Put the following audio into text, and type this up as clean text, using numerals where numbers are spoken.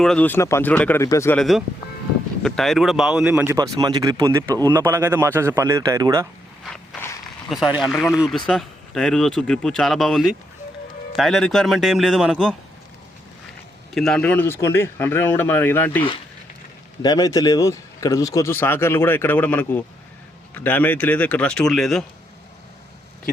కూడా చూసిన పంచ్ కూడా ఎక్కడ రిప్లేస్ కాలేదు. టైర్ కూడా బాగుంది, మంచి పర్స్, మంచి గ్రిప్ ఉంది. ఉన్న పరంగా అయితే మార్చాల్సిన పని లేదు టైర్ కూడా. ఒకసారి అండర్ గ్రౌండ్ చూపిస్తా. టైర్ చూడొచ్చు, గ్రిప్ చాలా బాగుంది. టైర్ల రిక్వైర్మెంట్ ఏం లేదు మనకు. కింద అండర్ గ్రౌండ్ చూసుకోండి. అండర్ గ్రౌండ్ కూడా మన ఎలాంటి డ్యామేజ్ అయితే లేవు. ఇక్కడ చూసుకోవచ్చు, సాకర్లు కూడా ఇక్కడ కూడా మనకు డ్యామేజ్ అయితే లేదు, ఇక్కడ రస్ట్ కూడా లేదు.